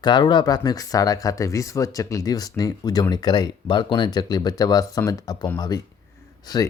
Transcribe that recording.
કારુડા પ્રાથમિક શાળા ખાતે વિશ્વ ચકલી દિવસની ઉજવણી કરાઈ. બાળકોને ચકલી બચાવવા સમજ આપવામાં આવી. શ્રી.